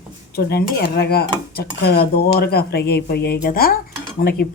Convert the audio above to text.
చూడండి, ఎర్రగా చక్కగా దోరగా ఫ్రై అయిపోయాయి కదా మనకి.